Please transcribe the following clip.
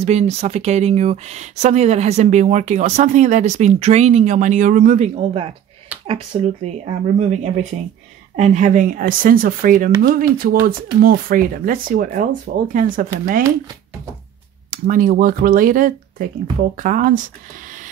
Been suffocating you, something that hasn't been working, or something that has been draining your money. You're removing all that. Absolutely, removing everything and having a sense of freedom, moving towards more freedom. Let's see what else for all Cancer for May. Money, work related, taking 4 cards.